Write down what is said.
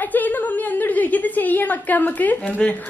ചെയ്യുന്ന മമ്മി ഒന്നോട് ചോദിക്കും, ഇത് ചെയ്യണൊക്കെ നമുക്ക്. എന്ത്?